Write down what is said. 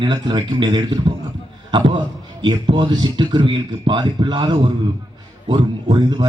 நிலத்தில் வைக்க முடியாது, எடுத்துட்டு போங்க. அப்போ எப்போது சிட்டுக்குருவிகளுக்கு பாதிப்பில்லாத ஒரு ஒரு ஒரு இது.